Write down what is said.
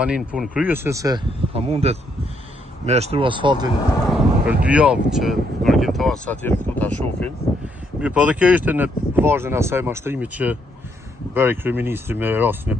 Kompaninë punëkryese se a mundet me e shtru asfaltin për 2 javë që mërgimtarët sa t'jenë këtu ta shofin. Mirë, po edhe kjo ishte në vazhdën asaj mashtrimit që bëri kryeministri me rastin e.